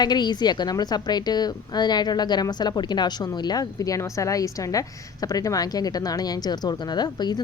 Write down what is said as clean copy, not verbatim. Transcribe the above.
ഭയങ്കര ഈസിയാക്കും. നമ്മൾ സെപ്പറേറ്റ് അതിനായിട്ടുള്ള ഗരം മസാല പൊടിക്കേണ്ട ആവശ്യമൊന്നുമില്ല. ബിരിയാണി മസാല ഈസ്റ്റേണിന്റെ സെപ്പറേറ്റ് വാങ്ങിക്കാൻ കിട്ടുന്നതാണ് ഞാൻ ചേർത്ത് കൊടുക്കുന്നത്. അപ്പോൾ ഇത്.